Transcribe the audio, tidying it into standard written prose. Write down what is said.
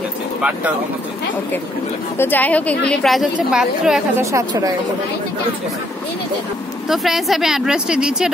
ওকে, তো যাই হোক, এগুলি প্রাইস হচ্ছে মাত্র 1700 টাকা করে। তো ফ্রেন্ডস, আমি অ্যাড্রেসটি দিচ্ছি।